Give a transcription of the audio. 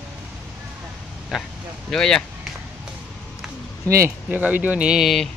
Dah, tunjuk ayah. Sini, tunjuk kat video ni.